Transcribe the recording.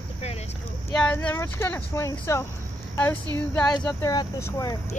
The Paradise Cove. Yeah, and then we're just gonna swing, so I will see you guys up there at the square.